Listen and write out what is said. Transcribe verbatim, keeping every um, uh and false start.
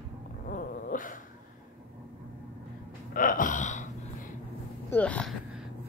Ugh. Ugh.